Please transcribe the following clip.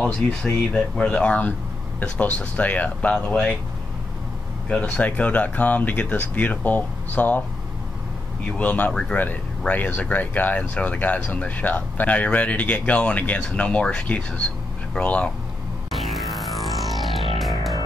As you see that where the arm is supposed to stay up. By the way, go to Seyco.com to get this beautiful saw. You will not regret it. Ray is a great guy, and so are the guys in the shop. Now you're ready to get going again, so no more excuses. Scroll on.